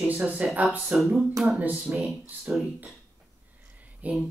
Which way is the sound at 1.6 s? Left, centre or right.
Right.